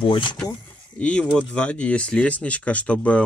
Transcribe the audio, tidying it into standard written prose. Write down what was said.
Бочку. И вот сзади есть лестничка, чтобы